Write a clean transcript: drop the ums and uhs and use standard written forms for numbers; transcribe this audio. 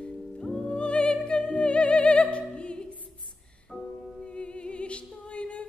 Dein Glück ist's, nicht dein.